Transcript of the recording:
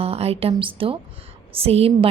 ఐటమ్స్తో same.